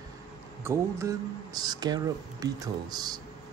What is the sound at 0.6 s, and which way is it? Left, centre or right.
Speech, centre.